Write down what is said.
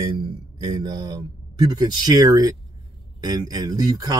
And people can share it and leave comments.